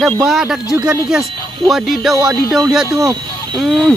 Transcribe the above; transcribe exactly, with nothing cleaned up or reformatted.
Ada badak juga nih guys. Wadidaw, wadidaw, lihat tuh. Hmm.